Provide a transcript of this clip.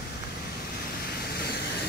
(no speech)